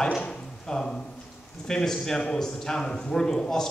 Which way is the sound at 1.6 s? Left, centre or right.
Centre.